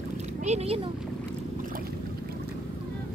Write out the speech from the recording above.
Ayun, ayun oh.